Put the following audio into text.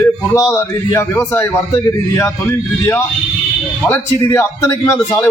பொருளாதார ரீதியாக, விவசாய வர்த்தக ரீதியாக, தொழில் ரீதியாக, வளர்ச்சி ரீதியாக அத்தனைக்குமே அந்த சாலை.